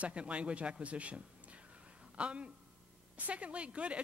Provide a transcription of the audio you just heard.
Second language acquisition. Secondly, good